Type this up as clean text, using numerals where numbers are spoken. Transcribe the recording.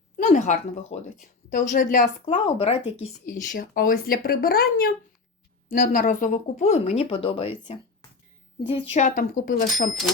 Ну, негарно виходить. То вже для скла обирайте якісь інші. А ось для прибирання неодноразово купую, мені подобається. Дівчатам купила шампунь.